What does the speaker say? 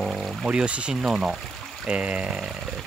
護良親王の、